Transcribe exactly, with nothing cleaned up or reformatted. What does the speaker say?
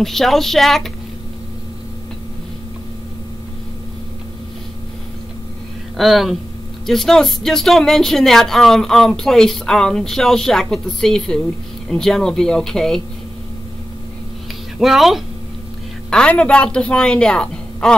Shell Shack? Um, just don't, just don't mention that, um, um, place, um, Shell Shack with the seafood, and Jen will be okay. Well, I'm about to find out.